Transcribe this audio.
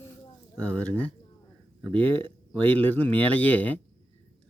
பாருங்க, அப்படியே வயலிருந்து மேலேயே.